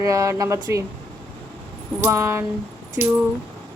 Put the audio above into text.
Number 3, 1 2।